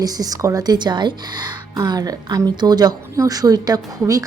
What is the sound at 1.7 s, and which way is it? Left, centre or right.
A woman's voice, right.